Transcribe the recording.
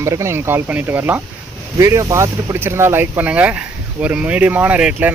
நம்பருக்கு நீங்கள் கால் பண்ணிட்டு வரலாம். வீடியோ பார்த்துட்டு பிடிச்சிருந்தா லைக் பண்ணுங்கள். ஒரு மீடியமான ரேட்டில்.